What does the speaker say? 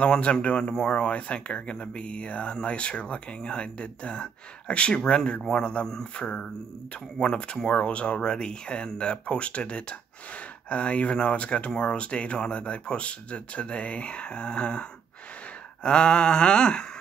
The ones I'm doing tomorrow, I think, are going to be nicer looking. I did actually rendered one of them for one of tomorrow's already and posted it. Even though it's got tomorrow's date on it, I posted it today.